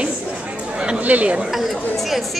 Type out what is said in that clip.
And Lillian. And Lillian, yes.